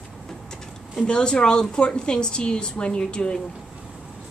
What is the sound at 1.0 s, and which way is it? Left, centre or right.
A woman's voice, centre.